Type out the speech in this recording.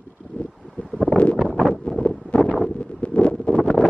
(no speech)